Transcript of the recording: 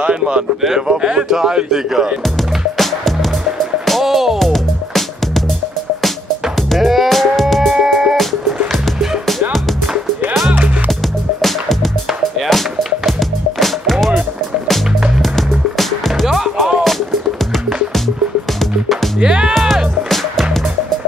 Nein, Mann, der war brutal, Digga. Oh! Ja! Ja! Ja! Oh. Ja! Oh! Yes!